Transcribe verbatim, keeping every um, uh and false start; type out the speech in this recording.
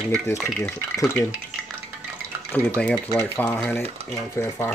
Get this cooking, cooking, cooking thing up to like five hundred. You know what I'm saying? five.